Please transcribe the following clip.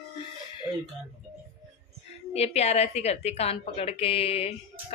ये प्यार ऐसी करती, कान पकड़ के।